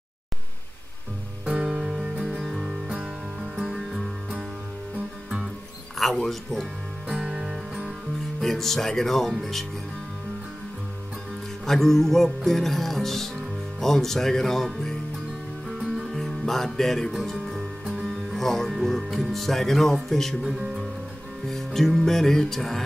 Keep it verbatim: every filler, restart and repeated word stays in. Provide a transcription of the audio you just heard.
I was born in Saginaw, Michigan. I grew up in a house on Saginaw Bay. My daddy was a poor, hard-working Saginaw fisherman. Too many times.